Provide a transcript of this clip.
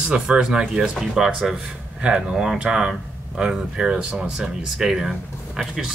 This is the first Nike SB box I've had in a long time, other than the pair that someone sent me to skate in. I actually just